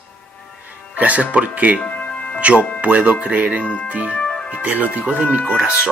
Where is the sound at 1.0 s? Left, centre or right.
Right.